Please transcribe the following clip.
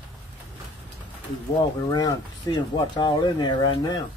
He's walking around seeing what's all in there right now.